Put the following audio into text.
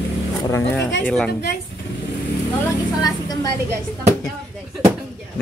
Orangnya hilang. Guys, tutup, guys. Tolong isolasi kembali guys. Tanggung jawab guys. Tanggung jawab.